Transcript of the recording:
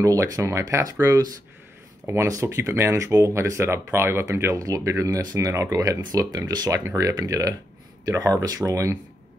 Like some of my past grows. I want to still keep it manageable. Like I said, I'll probably let them get a little bit bigger than this, and then I'll go ahead and flip them just so I can hurry up and get a harvest rolling.